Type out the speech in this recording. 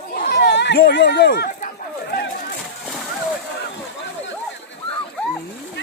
Yo, yo, yo.